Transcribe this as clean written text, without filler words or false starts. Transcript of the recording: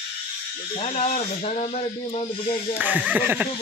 ना, ना, बसाना मेरे डी मान।